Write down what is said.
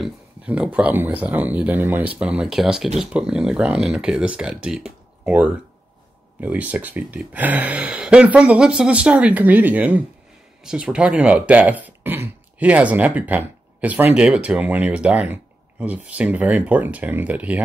I have no problem with. I don't need any money spent on my casket. Just put me in the ground. And okay, this got deep. Or at least 6 feet deep. And from the lips of the starving comedian, since we're talking about death, he has an EpiPen. His friend gave it to him when he was dying. It seemed very important to him that he